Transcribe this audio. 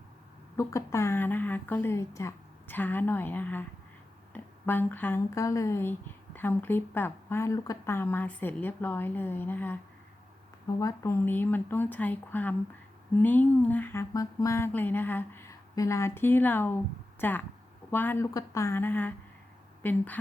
ลูกตานะคะ ก็เลยจะช้าหน่อยนะคะ บางครั้งก็เลยทำคลิปแบบวาดลูกตามาเสร็จเรียบร้อยเลยนะคะ เพราะว่าตรงนี้มันต้องใช้ความนิ่งนะคะมากๆเลยนะคะ เวลาที่เราจะวาดลูกตานะคะ เป็นภาพ